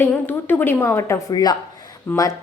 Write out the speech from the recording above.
தூத்துக்குடி மாவட்டம் ஃபுல்லாக.